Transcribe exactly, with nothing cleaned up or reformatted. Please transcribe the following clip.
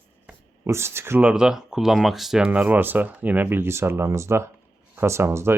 Bu stickerları da kullanmak isteyenler varsa yine bilgisayarlarınızda, kasanızda.